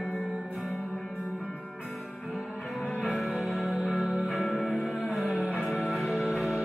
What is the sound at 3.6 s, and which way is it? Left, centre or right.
Music, centre.